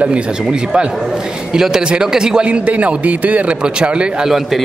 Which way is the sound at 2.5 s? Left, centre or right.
Right.